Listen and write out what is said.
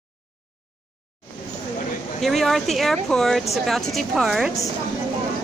Here we are at the airport, about to depart.